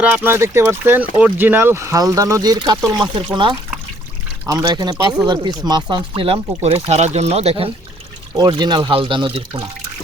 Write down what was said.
আপনারা দেখতে পাচ্ছেন অরিজিনাল হালদা নদীর কাতল মাছের পোনা। আমরা এখানে 5000 পিস মাছ আনছিলাম পুকুরে ছাড়ার জন্য। দেখেন অরিজিনাল হালদা নদীর পোনা।